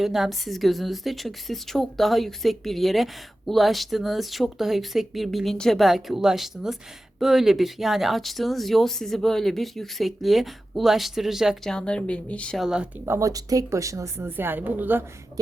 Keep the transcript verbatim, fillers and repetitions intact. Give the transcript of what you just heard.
Önemsiz gözünüzde. Çünkü siz çok daha yüksek bir yere ulaştınız. Çok daha yüksek bir bilince belki ulaştınız. Böyle bir, yani açtığınız yol sizi böyle bir yüksekliğe ulaştıracak canlarım benim, inşallah diyeyim. Ama tek başınasınız yani, bunu da